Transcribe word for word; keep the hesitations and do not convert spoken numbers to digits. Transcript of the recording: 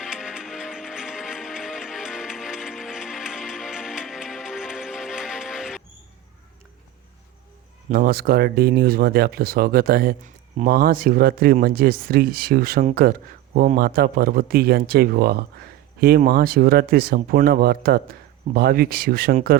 नमस्कार, डी न्यूजमध्ये आपलं स्वागत आहे. महाशिवरात्री म्हणजे श्री शिवशंकर व माता पार्वती यांचे विवाह. हे महाशिवरात्री संपूर्ण भारतात भाविक शिवशंकर.